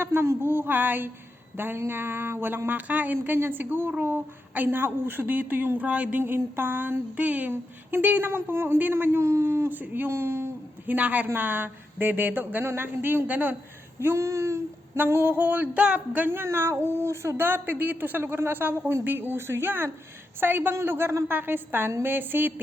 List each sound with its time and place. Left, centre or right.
0.0 s a woman's voice: right
9.6 s a woman's voice: right
10.8 s a woman's voice: right
14.0 s a sound: right
14.9 s speech: right
16.2 s a woman's voice: right